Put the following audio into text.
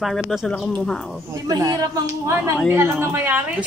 Pagod na sila kumuha, oh. Hindi mahirap manguha nang hindi alam na mayari.